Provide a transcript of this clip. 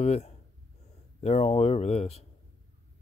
Of it. They're all over this.